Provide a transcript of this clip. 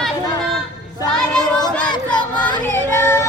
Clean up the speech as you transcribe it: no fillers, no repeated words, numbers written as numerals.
साऱ्या रोगाचं माहेर.